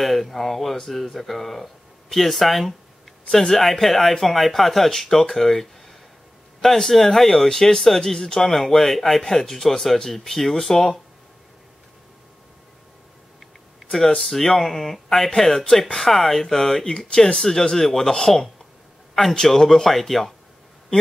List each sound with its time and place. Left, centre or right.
0.0 s speech: centre
14.3 s speech: centre
19.3 s speech: centre